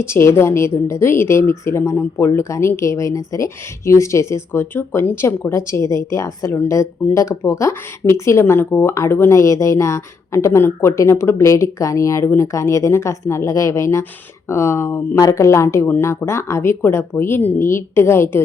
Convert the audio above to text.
చేదు అనేది ఉండదు. ఇదే మిక్సీలో మనం పొళ్ళు కానీ ఇంకేవైనా సరే యూస్ చేసేసుకోవచ్చు. కొంచెం కూడా చేదైతే అస్సలు ఉండకపోగా మిక్సీలో మనకు అడుగున ఏదైనా అంటే మనం కొట్టినప్పుడు బ్లేడ్కి కానీ అడుగున కానీ ఏదైనా కాస్త నల్లగా ఏవైనా మరకలు లాంటివి ఉన్నా కూడా అవి కూడా పోయి నీట్గా అయితే.